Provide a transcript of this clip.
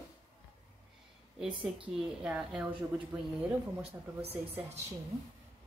Esse aqui é o jogo de banheiro, eu vou mostrar pra vocês certinho.